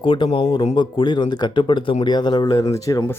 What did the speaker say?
கூட்டமாகவும் ரொம்ப குளிர் வந்து கட்டுப்படுத்த முடியாத அளவில் இருந்துச்சு. ரொம்ப.